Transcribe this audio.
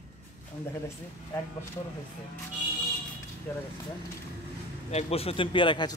আমি দেখা যাচ্ছে 1 বছর হয়েছে পেয়ারা গাছটা। 1 বছর তুমি পেয়ারা খাইছো।